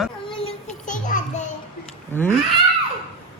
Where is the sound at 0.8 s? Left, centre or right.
Left.